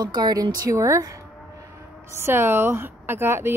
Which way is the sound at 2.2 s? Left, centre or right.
Right.